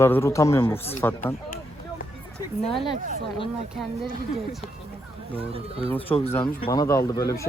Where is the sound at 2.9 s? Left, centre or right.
Right.